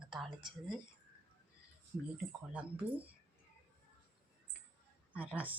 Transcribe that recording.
தாளித்தது, மீன் குழம்பு, ரசம்.